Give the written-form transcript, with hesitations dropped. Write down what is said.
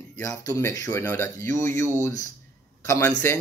You have to make sure now that you use common sense.